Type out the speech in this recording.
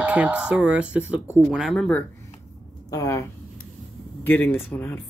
Acanthosaurus. This is a cool one. I remember getting this one. I had a